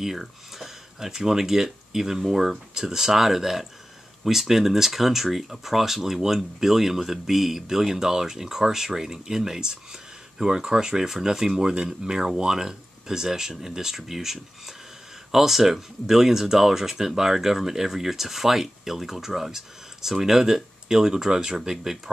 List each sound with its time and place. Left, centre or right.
0.0 s speech: centre